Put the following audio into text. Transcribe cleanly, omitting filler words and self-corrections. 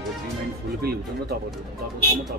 Demand fulfil हुँदैन तबसम्म।